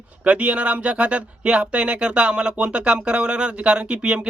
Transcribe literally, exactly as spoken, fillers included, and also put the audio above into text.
कधी येणार आमच्या खात्यात? हे हप्ता येण्याकरता आम्हाला कोणतं काम करावं लागणार? कारण की पीएम.